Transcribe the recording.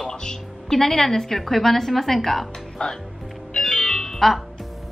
いきなりなんですけど、恋バナしませんか？はい。あ。